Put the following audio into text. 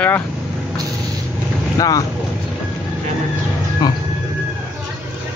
Na. Oh.